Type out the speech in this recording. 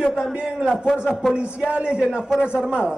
También en las fuerzas policiales y en las Fuerzas Armadas.